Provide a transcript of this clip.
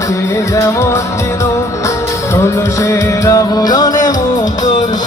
যেমন ঝিনুক খোলসের আবরণে মুক্তোর।